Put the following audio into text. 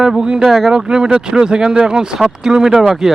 বুকিংটা 11 কিলোমিটার ছিল, সেখান থেকে এখন 7 কিলোমিটার বাকি।